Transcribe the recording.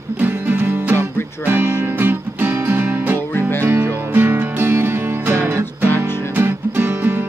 Some retraction or revenge or satisfaction.